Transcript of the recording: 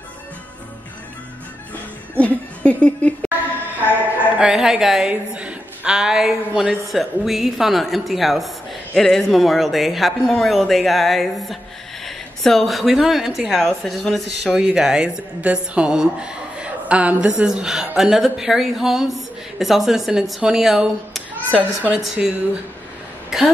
All right, hi guys. We found an empty house. It is Memorial Day. Happy Memorial Day, guys. So we found an empty house. I just wanted to show you guys this home. This is another Perry Homes. It's also in San Antonio. So I just wanted to come.